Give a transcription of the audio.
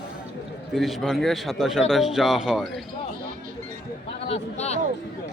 30 ভাঙে 27-28 যা হয়।